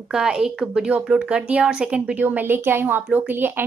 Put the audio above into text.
का एक video upload कर दिया और सेकंड वीडियो मैं लेके आई हूँ आप लोगों के लिए।